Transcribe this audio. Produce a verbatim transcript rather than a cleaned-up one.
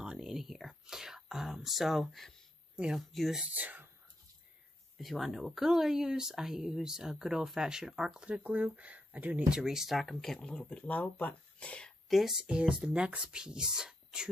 On in here. Um, so, you know, used, if you want to know what glue I use, I use a good old-fashioned art glitter glue. I do need to restock. I'm getting a little bit low, but this is the next piece.